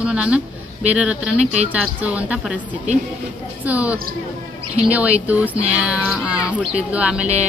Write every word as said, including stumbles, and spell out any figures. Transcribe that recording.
ನಾನು ಬೇರೆಯವ್ರ ಹತ್ರನೇ ಕೈ ಚಾಚುವಂಥ ಪರಿಸ್ಥಿತಿ. ಸೊ ಹೀಗೆ ಹೋಯ್ತು. ಸ್ನೇಹ ಹುಟ್ಟಿದ್ಲು. ಆಮೇಲೆ.